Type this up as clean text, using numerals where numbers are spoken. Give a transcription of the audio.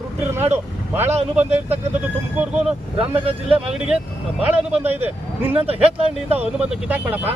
ಹುಟ್ಟಿರೋ ನಾಡು, ಬಹಳ ಅನುಬಂಧ ಇರ್ತಕ್ಕಂಥದ್ದು. ತುಮಕೂರ್ಗೂ ರಾಮನಗರ ಜಿಲ್ಲೆ ಮಾಗಡಿಗೆ ಬಹಳ ಅನುಬಂಧ ಇದೆ. ನಿನ್ನಂತ ಹೇತ್ಲಾಂಡಿಯಿಂದ ಅನುಬಂಧ ಕಿತ್ತಾಕ್ಬೇಡಪ್ಪ.